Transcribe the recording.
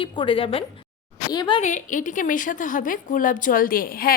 করে যাবেন। এবারে এটিকে মেশাতে হবে গোলাপ জল দিয়ে। হ্যাঁ।